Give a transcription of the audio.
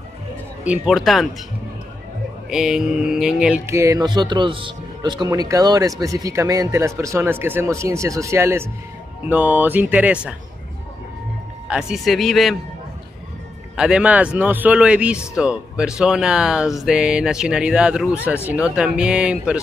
Importante en el que nosotros, los comunicadores, específicamente las personas que hacemos ciencias sociales, nos interesa. Así se vive. Además, no solo he visto personas de nacionalidad rusa, sino también personas.